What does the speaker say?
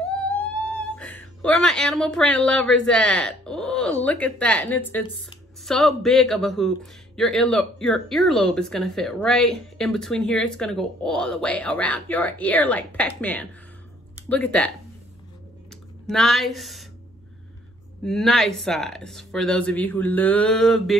Where are my animal print lovers at? Oh, look at that. And it's so big of a hoop. Your earlobe is gonna fit right in between here. It's gonna go all the way around your ear like Pac-Man. Look at that. Nice, nice size for those of you who love big.